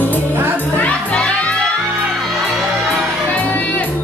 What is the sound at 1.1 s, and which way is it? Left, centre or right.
Music, centre.